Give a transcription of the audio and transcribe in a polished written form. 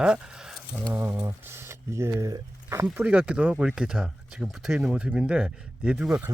이게 한 뿌리 같기도 하고 이렇게 자 지금 붙어 있는 모습인데 내두가.